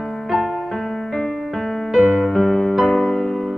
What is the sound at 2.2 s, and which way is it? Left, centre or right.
Music, centre.